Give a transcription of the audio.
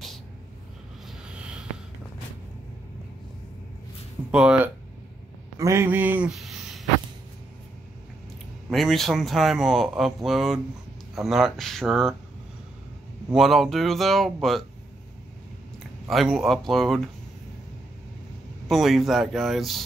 But maybe sometime I'll upload. I'm not sure what I'll do though, but I will upload. Believe that, guys.